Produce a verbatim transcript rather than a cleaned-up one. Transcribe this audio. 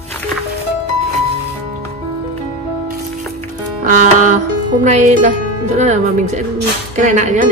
À, hôm nay đây, chỗ này là mà mình sẽ cái này lại nhá.